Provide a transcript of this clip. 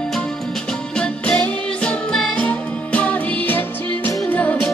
But there's a man I've yet to know.